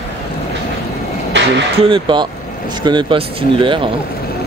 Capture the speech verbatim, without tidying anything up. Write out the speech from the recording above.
Je ne connais pas, je connais pas cet univers. Hein.